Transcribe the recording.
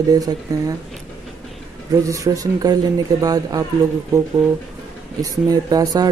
दे सकते हैं। रजिस्ट्रेशन कर लेने के बाद आप लोगों को इसमें पैसा।